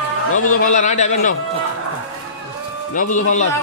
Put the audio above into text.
No buzó fánlar, añí driver no. No buzó fánlar.